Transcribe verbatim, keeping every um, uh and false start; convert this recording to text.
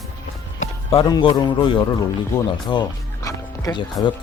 빠른 걸음으로 열을 올리고 나서 가볍게 이제 가볍게.